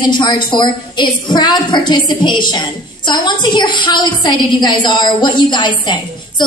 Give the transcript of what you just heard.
In charge for is crowd participation. So I want to hear how excited you guys are, what you guys think. So.